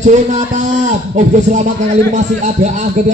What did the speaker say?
Jonathan. Oh, bisa selamatkan kali ini masih ada Angga.